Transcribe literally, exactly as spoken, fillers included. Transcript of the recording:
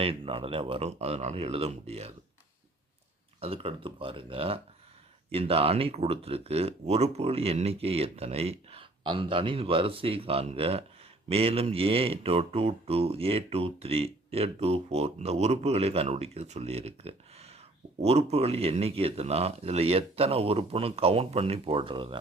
நாடனே வரும், அதனால் எழுத முடியாது. அதுக்கடுத்து பாருங்கள், இந்த அணி கொடுத்துருக்கு. உறுப்புகள் எண்ணிக்கை எத்தனை, அந்த அணியின் வரிசையை காண்க. மேலும் A two two A two three A two four இந்த உறுப்புகளை கண்டுபிடிக்க சொல்லியிருக்கு. உறுப்புகள் எண்ணிக்கை எத்தனா, இதில் எத்தனை உறுப்புன்னு கவுண்ட் பண்ணி போடுறது.